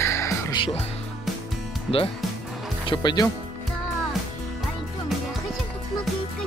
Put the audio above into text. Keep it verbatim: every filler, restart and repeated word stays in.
Хорошо. Да? Что, пойдем? Да, пойдем. Я хочу посмотреть.